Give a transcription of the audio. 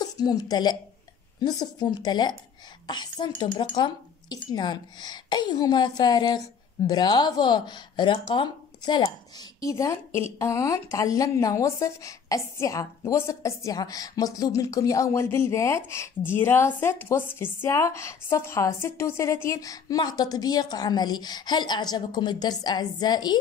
ممتلئ، نصف ممتلئ. أحسنتم، رقم 2. أيهما فارغ؟ برافو، رقم 3. إذا الآن تعلمنا وصف السعة. وصف السعة مطلوب منكم يا أول بالبيت دراسة وصف السعة صفحة 36 مع تطبيق عملي. هل أعجبكم الدرس أعزائي؟